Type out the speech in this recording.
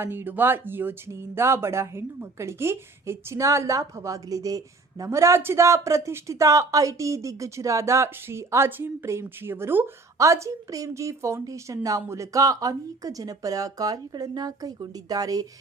ನೀಡುವ ಈ ಯೋಜನೆಯಿಂದ ಬಡ ಹೆಣ್ಣು ಮಕ್ಕಳಿಗೆ ಹೆಚ್ಚಿನ ಲಾಭವಾಗಲಿದೆ. ನಮ್ಮ ರಾಜ್ಯದ ಪ್ರತಿಷ್ಠಿತ IT ದಿಗ್ಗಜರಾದ ಶ್ರೀ ಅಜೀಂ ಪ್ರೇಮ್ಜಿಯವರು ಅಜೀಂ ಪ್ರೇಮ್ಜಿ ಫೌಂಡೇಶನ್ನ ಮೂಲಕ ಅನೇಕ ಜನಪರ ಕಾರ್ಯಗಳನ್ನು ಕೈಗೊಂಡಿದ್ದಾರೆ.